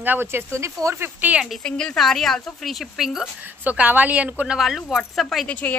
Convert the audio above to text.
వచ్చేస్తుంది. 450 అండి. Single saree also free shipping. So కావాలి అనుకున్న వాళ్ళు వాట్సాప్ అయితే చేయండి.